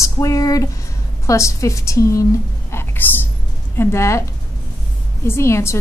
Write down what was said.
Squared plus 15x. And that is the answer.